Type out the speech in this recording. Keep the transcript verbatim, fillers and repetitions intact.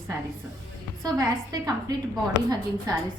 Saris. So వేస్తే complete body hugging saris.